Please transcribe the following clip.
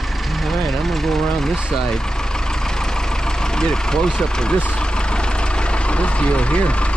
All right, I'm gonna go around this side, get a close-up of this deal here.